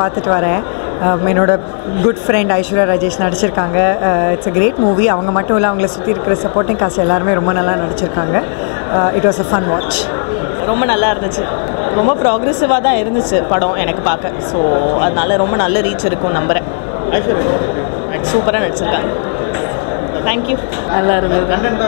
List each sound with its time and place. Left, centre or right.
0.0 s speech: right
8.9 s speech: centre
20.9 s speech: centre